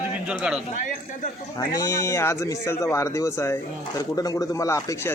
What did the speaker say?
बिंजोर काढतो. आणि आज मिसलचा वाढदिवस आहे, तर कुठं ना कुठं तुम्हाला अपेक्षा.